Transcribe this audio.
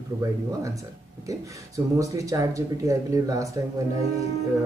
Provide you answer. Okay, so mostly ChatGPT, I believe last time when I